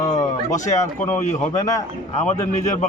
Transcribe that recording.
বসে আর কোনো ই হবে না। আমাদের নিজের।